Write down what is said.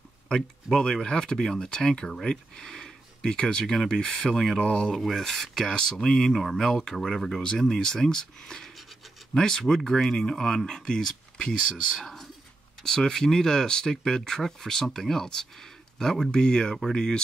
Well, they would have to be on the tanker, right? Because you're going to be filling it all with gasoline or milk or whatever goes in these things. Nice wood graining on these pieces. So if you need a stake bed truck for something else, that would be where to use.